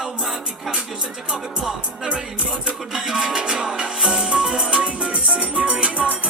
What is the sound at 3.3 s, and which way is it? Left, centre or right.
Music, right.